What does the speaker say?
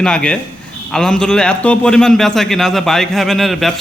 আগে আলহামদুলিল্লাহ এত পরিমাণ বেচা কিনা যে বাইক হ্যাভেনের ব্যবসা।